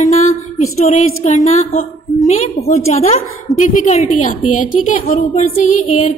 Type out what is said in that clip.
करना, स्टोरेज करना में बहुत ज़्यादा डिफिकल्टी आती है, ठीक है। और ऊपर से ये एयर।